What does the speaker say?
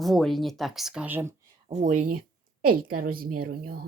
Вольні, так скажем, вольні. Елька розмір у нього.